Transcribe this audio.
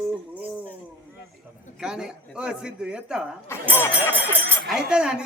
కానీ ఓ సిద్ధు ఎత్తావా? అవుతుందా?